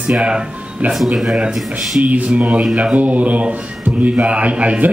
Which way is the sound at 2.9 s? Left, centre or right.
Right.